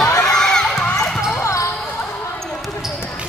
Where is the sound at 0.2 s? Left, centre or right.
Centre.